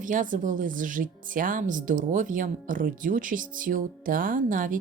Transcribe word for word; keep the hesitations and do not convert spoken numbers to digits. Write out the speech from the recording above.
Пов'язували з життям, здоров'ям, родючістю та навіть.